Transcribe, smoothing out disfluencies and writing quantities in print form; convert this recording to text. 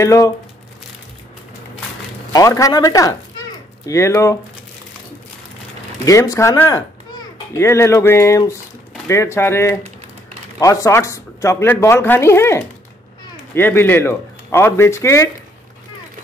लो। और खाना बेटा? ये लो। गेम्स खाना? ये ले लो गेम्स ढेर सारे। और shorts chocolate ball खानी है? ये भी ले लो। और बिस्किट?